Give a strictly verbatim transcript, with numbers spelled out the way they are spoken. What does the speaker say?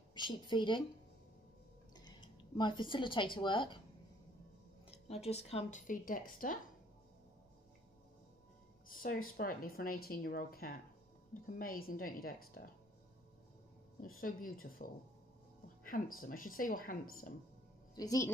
Sheep feeding, my facilitator work. I've just come to feed Dexter. So sprightly for an eighteen-year-old cat. You look amazing, don't you, Dexter? You're so beautiful. Handsome. I should say you're handsome. So he's eaten.